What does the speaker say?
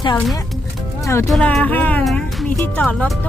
แถวเนี้ยแถวจุฬา5นะ มีที่จอดรถ